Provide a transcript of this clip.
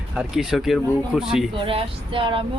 আর কৃষকের বউ খুশি। ঘরে আসছে আর আমি।